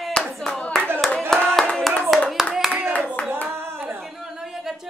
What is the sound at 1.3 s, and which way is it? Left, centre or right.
Hands, centre.